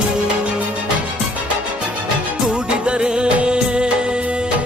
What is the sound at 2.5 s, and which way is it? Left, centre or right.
Music, right.